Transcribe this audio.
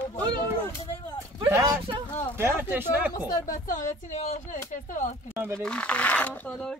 پرتش نکن. بچه یه تینه یادش نده خسته. بله.